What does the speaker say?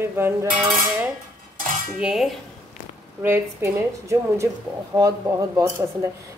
बन रहा है ये रेड स्पिनच, जो मुझे बहुत बहुत बहुत पसंद है।